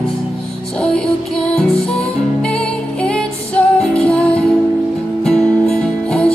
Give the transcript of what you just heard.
So you can tell me it's okay.